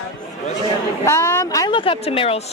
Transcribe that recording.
I look up to Meryl.